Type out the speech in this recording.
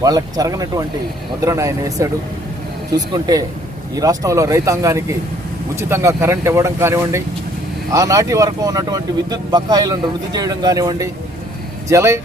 వాళ్ళకి చెరగనటువంటి ముద్రను ఆయన వేశాడు. చూసుకుంటే ఈ రాష్ట్రంలో రైతాంగానికి ఉచితంగా కరెంట్ ఇవ్వడం కానివ్వండి, ఆనాటి వరకు ఉన్నటువంటి విద్యుత్ బకాయిలను రద్దు చేయడం కానివ్వండి, జల.